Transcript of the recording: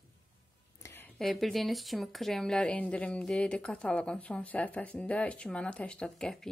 Bildiyiniz kimi kremlər endirimlidir. Kataloqun son səhifəsində 2 manat 80 qəpik.